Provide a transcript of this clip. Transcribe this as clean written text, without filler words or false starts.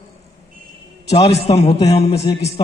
चार स्तंभ होते हैं, उनमें से एक स्तंभ।